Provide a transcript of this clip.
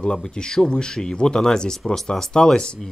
Могла быть еще выше, и вот она здесь просто осталась. И